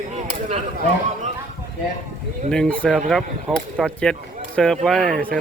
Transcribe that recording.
6-7 หนึ่งเสิร์ฟครับ6-7เสิร์ฟไว้เสิร์ฟ